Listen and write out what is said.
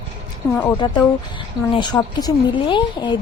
ওটাতেও মানে সব কিছু মিলিয়ে।